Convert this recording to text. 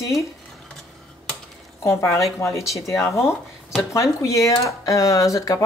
Konpare kouma li ti ete avan. Zot pran enn kouyer, zot kapav